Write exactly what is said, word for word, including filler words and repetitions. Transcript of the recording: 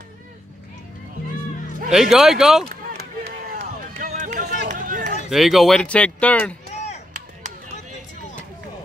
There you go, there you go. There you go, way to take third.